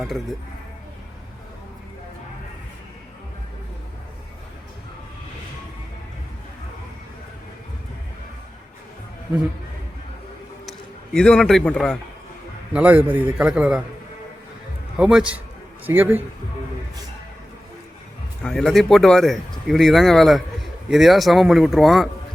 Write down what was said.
மாட்டுறது. ம், இது வேணால் ட்ரை பண்ணுறா, நல்லா இது மாதிரி. இது கலர் கலரா. How much சிங்கப்பி? எல்லாத்தையும் போட்டு வாரு. இப்படி தாங்க வேலை. எதையாவது சமம் பண்ணி விட்ருவான்.